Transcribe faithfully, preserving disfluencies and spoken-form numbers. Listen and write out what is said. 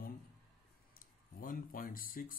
One point six.